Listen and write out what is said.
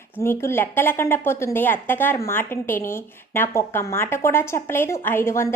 నీకు లెక్క లేకుండా పోతుంది అత్తగారు మాట అంటేని. నాకు ఒక్క మాట కూడా చెప్పలేదు. 500.